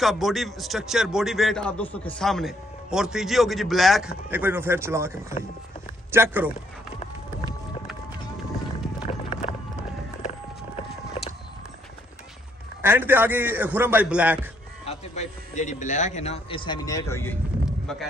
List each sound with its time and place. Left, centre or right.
0.0 s a man's voice: centre
6.1 s a man's voice: centre
9.0 s run: left
11.2 s a sound: left
12.8 s a man's voice: centre
14.9 s a man's voice: left; by 17.4 s centre
17.6 s a sound: centre